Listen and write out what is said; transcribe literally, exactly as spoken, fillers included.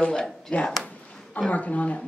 Let Yeah, I'm working on it.